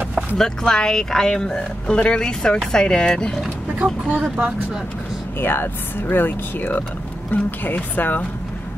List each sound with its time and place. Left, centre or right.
0.4 s speech: centre
3.8 s speech: right
5.4 s speech: left